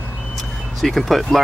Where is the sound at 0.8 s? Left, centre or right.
Centre.